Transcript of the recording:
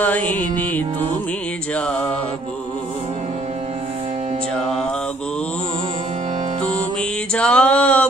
তুমি জাগো, জাগো তুমি জাগো।